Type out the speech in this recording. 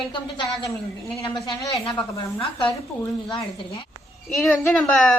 Welcome to Dhana Tamil. இன்றைக்கி நம்ம சேனலில் என்ன பார்க்க போகிறோம்னா, கருப்பு உளுந்து தான் எடுத்திருக்கேன். இது வந்து நம்ம